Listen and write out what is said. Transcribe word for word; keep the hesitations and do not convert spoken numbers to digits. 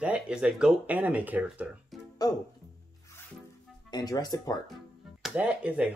That is a goat anime character. Oh, and Jurassic Park. That is a